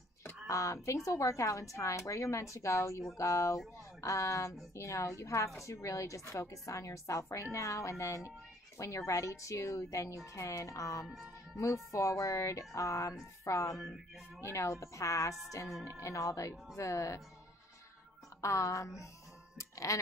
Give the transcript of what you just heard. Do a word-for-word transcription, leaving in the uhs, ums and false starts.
Um, things will work out in time. Where you're meant to go, you will go. Um, you know, you have to really just focus on yourself right now. And then when you're ready to, then you can, um, move forward, um, from, you know, the past and, and all the, the, um,